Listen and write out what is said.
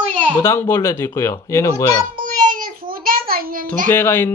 무당벌레도 있고요. 얘는 뭐야? 무당벌레는 두 개가 있는데. 두 개가.